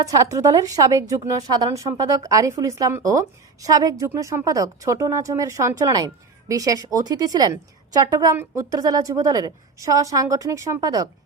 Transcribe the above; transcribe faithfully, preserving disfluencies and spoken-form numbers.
ছাত্রদলের সাবেক যুগ্ম সাধারণ সম্পাদক আরিফুল ইসলাম ও সাবেক যুগ্ম সম্পাদক ছোট নাজমের সঞ্চালনায় বিশেষ অতিথি ছিলেন চট্টগ্রাম উত্তর জেলা যুবদলের সহ সাংগঠনিক সম্পাদক।